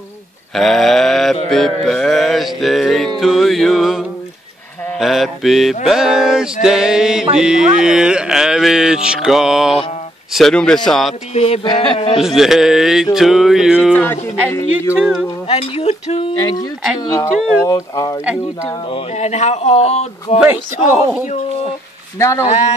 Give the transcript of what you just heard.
Happy birthday to you. Happy birthday, dear Evičko. 70. Birthday to you. And you too. And you too. And you too. And you too. How old are you And you too. now? And how old both of you? Not old.